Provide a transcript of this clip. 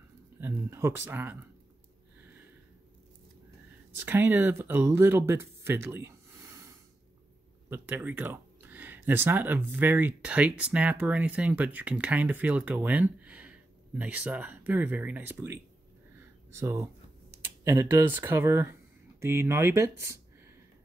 And hooks on. It's kind of a little bit fiddly, but there we go. And it's not a very tight snap or anything, but you can kind of feel it go in. Nice, very, very nice booty. So, and it does cover the naughty bits.